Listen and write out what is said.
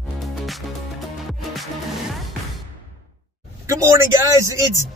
Good morning, guys. It's